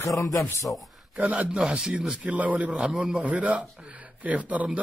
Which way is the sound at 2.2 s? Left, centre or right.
Right.